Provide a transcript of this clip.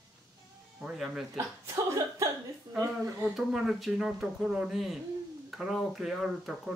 もうやめて。そうだったんですね。お友達のところにカラオケあるとこ。